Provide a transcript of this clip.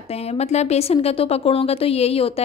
हैं। मतलब बेसन का तो पकौड़ों का तो यही होता है।